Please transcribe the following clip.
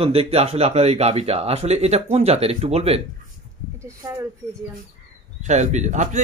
দেখতে আসলে আপনার এই গাভীটা আসলে এটা কোন জাতের একটু বলবেন? এটা সায়ল ফ্রিজিয়ান। সায়ল ফ্রিজিয়ান। আপনি